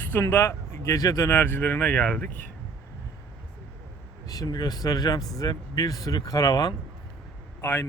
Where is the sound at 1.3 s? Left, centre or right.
Left.